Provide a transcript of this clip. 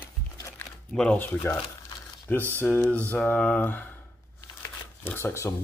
What else we got? This is, looks like some